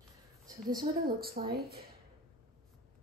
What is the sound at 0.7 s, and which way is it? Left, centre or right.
Speech, right.